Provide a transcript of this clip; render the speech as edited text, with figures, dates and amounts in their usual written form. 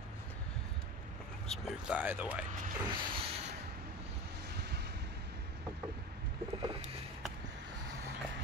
Just move that out of the way.